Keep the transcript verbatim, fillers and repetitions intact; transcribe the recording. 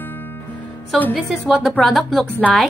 So this is what the product looks like.